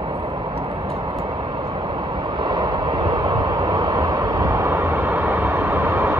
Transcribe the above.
(no speech)